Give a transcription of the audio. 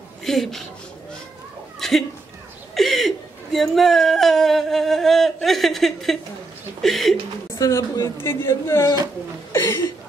Diana, sala boye te, Diana.